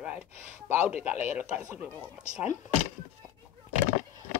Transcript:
But I'll do that later, guys, because we haven't got much time.